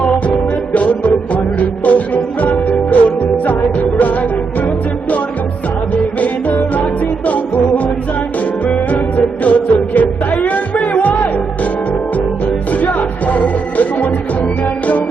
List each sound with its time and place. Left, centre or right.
0.7 s music: left
5.9 s music: left
8.6 s music: left
12.8 s music: left